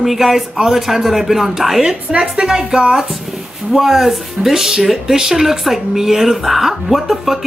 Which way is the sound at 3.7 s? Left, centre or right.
Centre.